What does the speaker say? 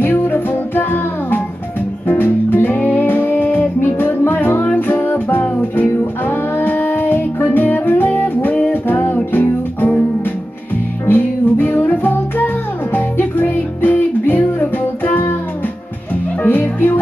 Beautiful doll, let me put my arms about you. I could never live without you. Oh, you beautiful doll, you great big beautiful doll. If you